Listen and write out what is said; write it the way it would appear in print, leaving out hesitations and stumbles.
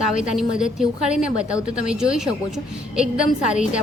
તાવેતાની મદદથી ઉખાડીને બતાવું તો તમે જોઈ શકો છો, એકદમ સારી રીતે.